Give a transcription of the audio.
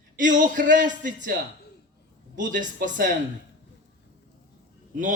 І охреститься, буде спасенний. Но